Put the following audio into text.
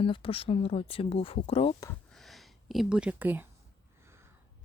У мене в прошлому році був укроп і буряки.